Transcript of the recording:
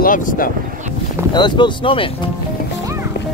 Love snow. Hey, let's build a snowman. Yeah.